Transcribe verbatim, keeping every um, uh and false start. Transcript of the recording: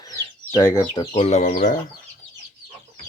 টাইগারটা করলাম আমরা।